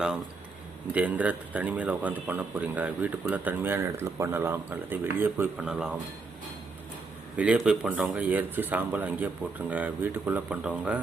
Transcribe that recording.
இந்த எந்திரத்தை தனிமையில் உட்காந்து பண்ண போகிறீங்க. வீட்டுக்குள்ளே தனிமையான இடத்துல பண்ணலாம் அல்லது வெளியே போய் பண்ணலாம். வெளியே போய் பண்ணுறவங்க எரித்து சாம்பல் அங்கேயே போட்டுருங்க. வீட்டுக்குள்ளே பண்ணுறவங்க.